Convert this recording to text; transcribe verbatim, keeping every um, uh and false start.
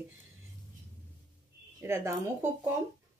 এটা দামও খুব কম।